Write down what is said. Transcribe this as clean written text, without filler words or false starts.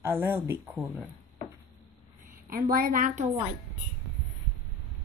A little bit cooler. And what about the white?